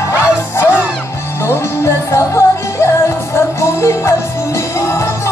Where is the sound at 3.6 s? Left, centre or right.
Left.